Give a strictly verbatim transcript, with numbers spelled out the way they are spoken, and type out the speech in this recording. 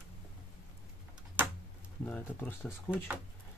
Да, это просто скотч.